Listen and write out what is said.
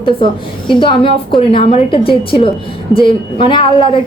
করতেছো, কিন্তু আমি অফ করি না। আমার একটা জেদ ছিল যে মানে আল্লাহর।